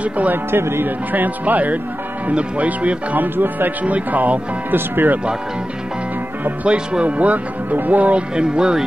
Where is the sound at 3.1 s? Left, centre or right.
Right.